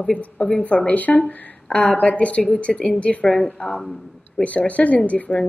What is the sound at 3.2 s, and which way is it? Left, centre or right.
Speech, centre.